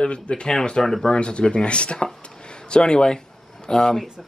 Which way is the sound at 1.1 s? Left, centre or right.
Left.